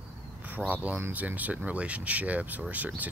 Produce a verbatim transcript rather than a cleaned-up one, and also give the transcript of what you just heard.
problems in certain relationships or certain